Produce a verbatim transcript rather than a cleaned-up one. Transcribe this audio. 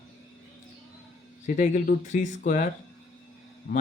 সেটা equal to three square.